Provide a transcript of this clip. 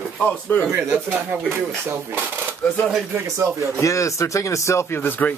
Oh, smooth. Come here, that's not how we do a selfie. That's not how you take a selfie. Yes, they're taking a selfie of this great